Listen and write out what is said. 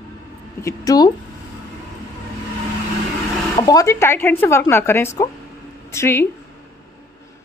देखिए 2, और बहुत ही टाइट हैंड से वर्क ना करें इसको। 3।